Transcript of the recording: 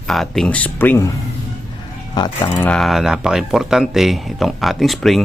Ating spring. At ang napaka-importante, itong ating spring.